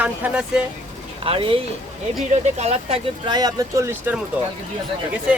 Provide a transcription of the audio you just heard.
থান আছে। আর এই ভিডিওতে কালার থাকবে প্রায় আপনার 40টার মতো, ঠিক আছে।